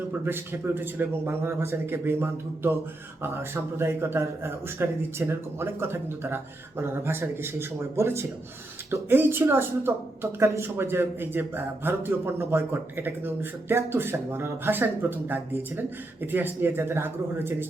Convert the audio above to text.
উপর বেশ খেপে উঠেছিল এবং মাওলানা ভাসানীকে বেঈমান, ধূর্ত, সাম্প্রদায়িকতার উস্কানি দিচ্ছেন, এরকম অনেক কথা কিন্তু তারা মাওলানা ভাসানীকে সেই সময় বলেছিল। তো এই ছিল আসলে তৎকালীন সময় যে এই যে ভারতীয় পণ্য বয়কট, এটা কিন্তু 1973 সালে মাওলানা ভাসানী প্রথম ডাক দিয়েছিলেন। ইতিহাস নিয়ে যাদের আগ্রহ রয়েছে।